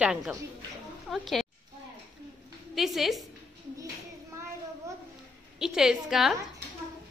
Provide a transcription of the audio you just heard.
Rectangle. Okay. This is? This is my robot. It has got.